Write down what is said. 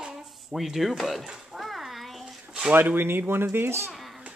We do, bud. Why? Why do we need one of these? Yeah.